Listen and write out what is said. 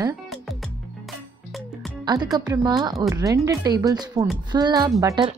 அதுக்கப்புறமா ஒரு 2 table spoon ஃபுல்லாக பட்டர்.